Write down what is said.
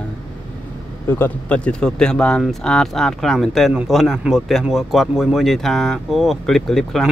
គឺគាត់ពិតជាធ្វើផ្ទះបានស្អាតស្អាតខ្លាំងមែនទែនបងប្អូនណា។ ម៉ូតផ្ទះមួយគាត់មួយមួយនិយាយថាអូក្លីបក្លីបខ្លាំង។